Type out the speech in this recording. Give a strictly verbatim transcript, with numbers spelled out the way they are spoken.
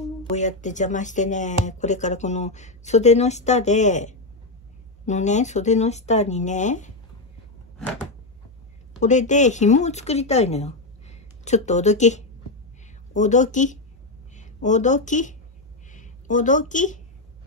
こうやって邪魔してね、これからこの袖の下で、のね、袖の下にね、これで紐を作りたいのよ。ちょっとおどき。おどき。おどき。おどき。